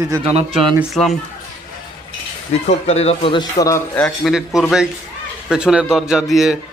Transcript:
যে জনাব চয়ন ইসলাম বিক্ষোভকারীরা প্রবেশ করার 1 মিনিট পূর্বেই পেছনের দরজা দিয়ে।